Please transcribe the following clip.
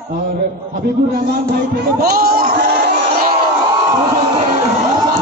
और हबीबुर रहमान भाई ठेकेदार।